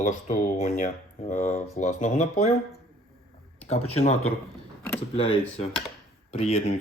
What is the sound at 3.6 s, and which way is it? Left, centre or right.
Speech, left.